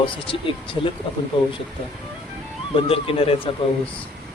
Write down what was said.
पावसाची एक झलक आपण पाहू शकता. बंदर किनाऱ्याचा पाऊस.